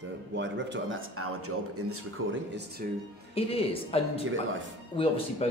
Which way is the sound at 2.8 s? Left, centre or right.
Right.